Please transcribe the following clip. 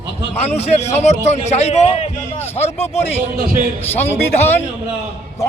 মানুষের সমর্থন চাইব। সর্বোপরি সংবিধান।